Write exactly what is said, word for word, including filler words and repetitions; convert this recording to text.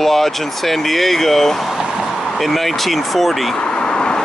Lodge in San Diego in nineteen forty.